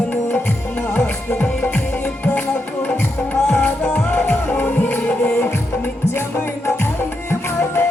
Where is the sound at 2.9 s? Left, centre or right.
Left.